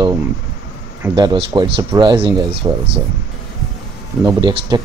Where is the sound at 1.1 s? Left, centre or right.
Centre.